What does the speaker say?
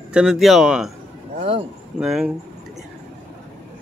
真的钓啊？能。能。